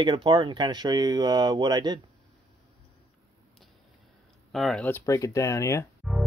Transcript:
Take it apart and kind of show you what I did. Alright, let's break it down here.